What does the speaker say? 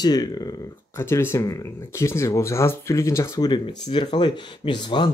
Қателесем, керісінше, ол жазып сөйлеген жақсы көремін мен. Сіздер қалай? Мен звон.